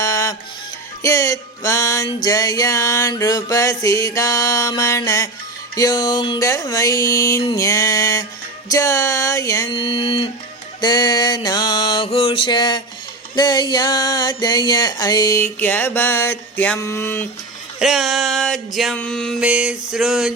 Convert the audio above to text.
यत्वाञ्जया नृपशिखामण योऽङ्गवैन्य जायन्त नाहुष दयादय ऐक्यभत्यं राज्यं विसृज।